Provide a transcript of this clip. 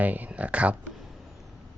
นะครับ